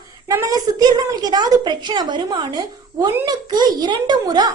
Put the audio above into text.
நம்மளை சுத்தி இருக்கிறவங்களுக்கு ஏதாவது பிரச்சனை வருமானு 1க்கு 2 முறை.